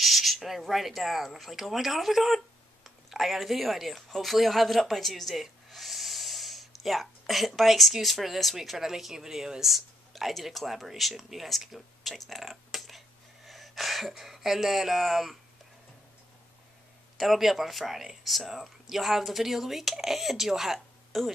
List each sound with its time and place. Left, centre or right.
0.0 s a sound: centre
0.4 s speech: centre
17.2 s speech: centre